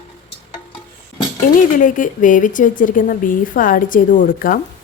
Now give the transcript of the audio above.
ഇനി ഇതിലേക്ക് വേവിച്ച് വെച്ചിരിക്കുന്ന ബീഫ് ആഡ് ചെയ്ത് കൊടുക്കാം.